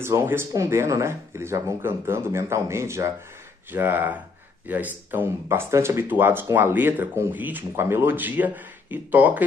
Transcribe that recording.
Vão respondendo, né? Eles já vão cantando mentalmente, já estão bastante habituados com a letra, com o ritmo, com a melodia, e toca.